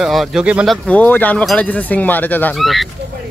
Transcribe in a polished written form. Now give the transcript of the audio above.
और जो कि मतलब वो जानवर खड़ा है जिसने सिंग मारे थे अजान को।